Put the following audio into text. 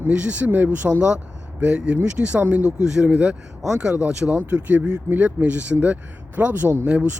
Meclisi Mebusan'da ve 23 Nisan 1920'de Ankara'da açılan Türkiye Büyük Millet Meclisi'nde Trabzon Mebusu.